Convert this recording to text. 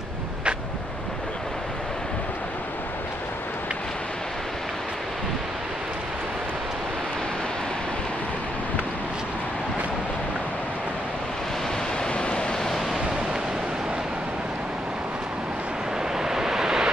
(no speech)